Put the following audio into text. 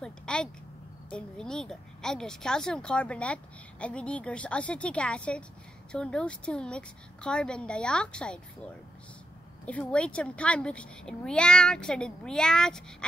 Put egg in vinegar. Egg is calcium carbonate and vinegar is acetic acid. So when those two mix, carbon dioxide forms. If you wait some time, because it reacts and it reacts.